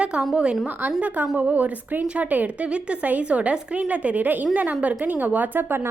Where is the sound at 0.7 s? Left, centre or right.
Right.